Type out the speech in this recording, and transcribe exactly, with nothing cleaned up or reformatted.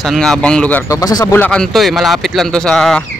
Saan nga bang lugar to? Basta sa Bulacan to eh. Malapit lang to sa